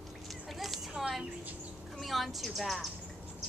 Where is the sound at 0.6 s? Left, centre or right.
Centre.